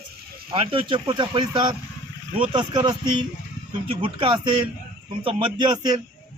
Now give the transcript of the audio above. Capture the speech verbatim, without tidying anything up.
R T O चेकपोस्टच्या परिसरात गो तस्कर असतील, तुमची गुटखा असेल, तुमचं मद्य असेल.